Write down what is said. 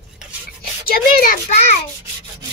Show me that bye.